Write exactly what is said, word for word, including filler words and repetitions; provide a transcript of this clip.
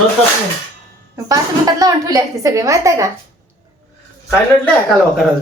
पाच मिनिटात लावून ठेवले असते सगळे, माहित आहे का? काय नडलंय कालवा करायला?